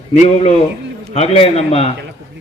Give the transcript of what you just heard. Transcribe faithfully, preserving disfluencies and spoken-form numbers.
ನೀವುಗಳು ಆಗಲೇ ನಮ್ಮ.